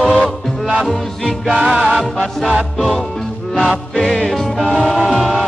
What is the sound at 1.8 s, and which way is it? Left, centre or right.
Music, centre.